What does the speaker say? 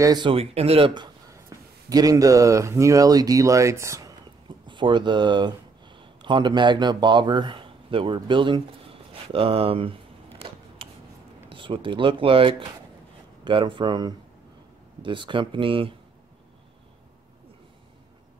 Okay, so we ended up getting the new LED lights for the Honda Magna bobber that we're building. This is what they look like. Got them from this company.